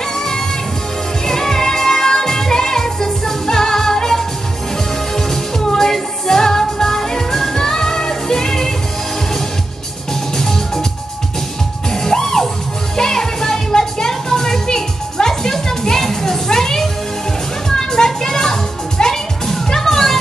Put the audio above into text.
Yeah, I wanna dance with somebody. With somebody who loves me. Woo! Okay, everybody, let's get up on our feet. Let's do some dance moves. Ready? Come on, let's get up. Ready? Come on.